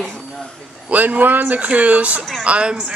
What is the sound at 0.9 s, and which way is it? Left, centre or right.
Speech, right.